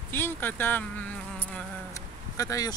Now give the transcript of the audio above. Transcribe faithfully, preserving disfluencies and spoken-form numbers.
День, когда, когда ее.